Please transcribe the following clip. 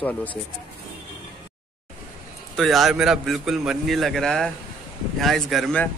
वालों से। तो यार मेरा बिल्कुल मन नहीं लग रहा है यहाँ इस घर में।